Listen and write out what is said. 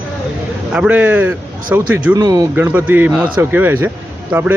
આપણે સૌથી જૂનું ગણપતિ મહોત્સવ કહેવાય છે, તો આપણે.